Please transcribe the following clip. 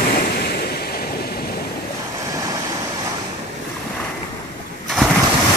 (no speech)